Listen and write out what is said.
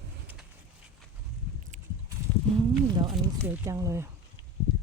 ดอกอันนี้สวยจังเลย